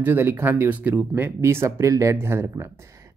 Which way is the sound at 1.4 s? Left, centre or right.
Right.